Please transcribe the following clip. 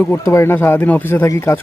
করতে পারি না, সারাদিন অফিসে থাকি, কাজ।